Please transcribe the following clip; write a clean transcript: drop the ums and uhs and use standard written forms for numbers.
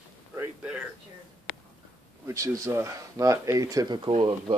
Right there, which is not atypical of